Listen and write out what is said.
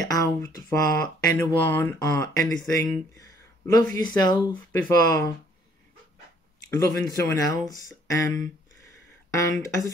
Out for anyone or anything. Love yourself before loving someone else. And I just